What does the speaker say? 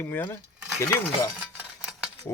Bu yana. Geliyor mu daha?